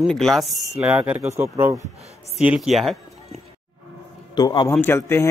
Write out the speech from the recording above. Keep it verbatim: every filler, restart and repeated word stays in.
हमने ग्लास लगा करके उसको पूरा सील किया है। तो अब हम चलते हैं।